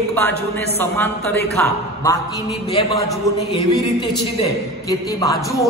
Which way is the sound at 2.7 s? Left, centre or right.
Centre.